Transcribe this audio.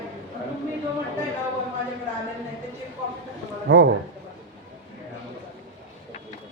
तुम्ही जो म्हणताय ना वर माझ्याकडे आलेलं नाही, त्याची एक कॉपी. हो.